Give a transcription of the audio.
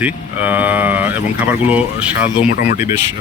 এবং খাবারগুলো স্বাদও মোটামুটি বেশ।